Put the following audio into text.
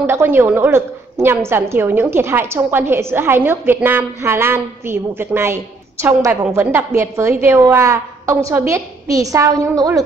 Đã có nhiều nỗ lực nhằm giảm thiểu những thiệt hại trong quan hệ giữa hai nước Việt Nam, Hà Lan vì vụ việc này. Trong bài phỏng vấn đặc biệt với VOA, ông cho biết vì sao những nỗ lực.